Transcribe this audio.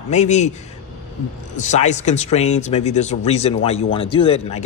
Maybe size constraints, maybe there's a reason why you want to do that, and I